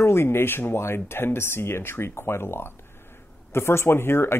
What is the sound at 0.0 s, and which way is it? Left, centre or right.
Speech, left.